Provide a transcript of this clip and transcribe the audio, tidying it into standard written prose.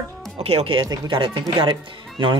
Okay, I think we got it. I think we got it. No.